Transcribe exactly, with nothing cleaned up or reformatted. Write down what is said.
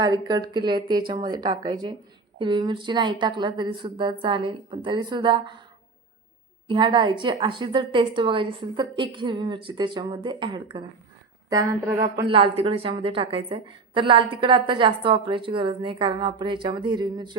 बारीक कट केले आहे ते याच्यामध्ये टाकायचे. हिरवी मिरची नाही टाकला तरीसुद्धा चालेल, पण तरीसुद्धा ह्या डाळीची अशी जर टेस्ट बघायची असेल तर एक हिरवी मिरची त्याच्यामध्ये ॲड करा. त्यानंतर आता आपण लाल तिखट ह्याच्यामध्ये टाकायचं आहे. तर लाल तिखट आता जास्त वापरायची गरज नाही, कारण आपण ह्याच्यामध्ये हिरवी मिरची.